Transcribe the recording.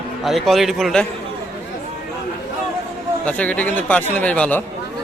আর এই কোয়ালিটি ফুলটা দর্শক, এটি কিন্তু পার্সেন্ট বেশ ভালো।